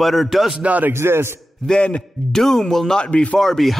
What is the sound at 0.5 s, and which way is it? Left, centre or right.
Speech, right.